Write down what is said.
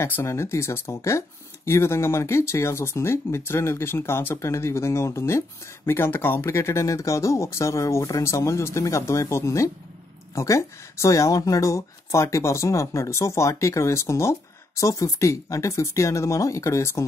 X అనేది తీసేస్తాం. Okay, ఈ విధంగా మనకి చేయాల్సి వస్తుంది. Mixture and allocation concept అనేది ఈ విధంగా ఉంటుంది. మీకు అంత కాంప్లికేటెడ్ అనేది కాదు, ఒకసారి ఒకటి రెండు సమ్మలు చూస్తే మీకు అర్థమైపోతుంది. ఓకే, సో ఏమంటున్నాడు, 40% అంటున్నాడు. సో 40 ఇక్కడ వేసుకుందాం. సో 50 అంటే 50 అనేది మనం ఇక్కడ వేసుకుందాం.